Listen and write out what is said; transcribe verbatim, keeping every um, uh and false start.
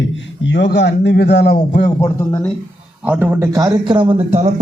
యోగా అన్ని విధాలా ఉపయోగపడుతుందని అటువంటి కార్యక్రమాన్ని తలపె.